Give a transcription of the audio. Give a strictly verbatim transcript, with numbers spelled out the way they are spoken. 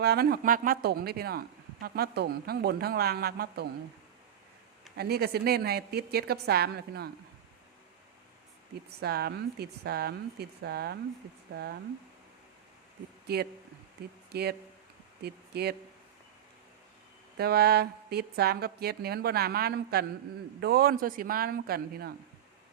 ว่ามันหักมักมาตรงเด้พี่น้องมักมาตรงทั้งบนทั้งล่างมักมาตรง อันนี้ก็สิเน้นให้ติดเจ็ดกับสามเลยพี่น้อง ติดสามติดสามติดสามติดสาม ติดเจ็ดติดเจ็ดติดเจ็ด แต่ว่าติดสามกับเจ็ดนี่มันบ่น่ามาน้ำกัน โดนโซสิมาน้ำกันพี่น้อง